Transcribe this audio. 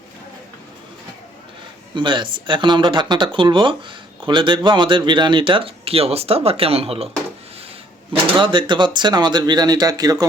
ব্যাস, এখন আমরা ঢাকনাটা খুলবো, খুলে দেখবো আমাদের বিরিয়ানিটার কি অবস্থা বা কেমন হলো। বন্ধুরা দেখতে পাচ্ছেন আমাদের বিরিয়ানিটা কীরকম।